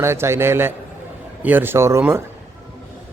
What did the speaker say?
ചൈനയിലെ ഈ ഒരു ഷോറൂം.